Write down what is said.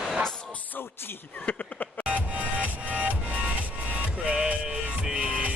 So salty. Crazy.